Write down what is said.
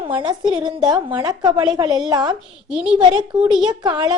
மனசில் இருந்த மனக்கவலைகள் எல்லாம் இனி வரக்கூடிய கால.